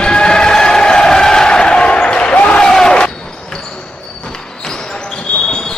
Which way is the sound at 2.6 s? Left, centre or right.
Centre.